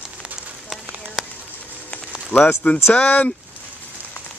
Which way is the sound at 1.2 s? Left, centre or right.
Centre.